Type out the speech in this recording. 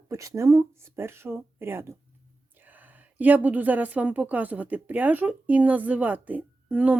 Почнемо з першого ряду. Я буду зараз вам показувати пряжу і називати номер.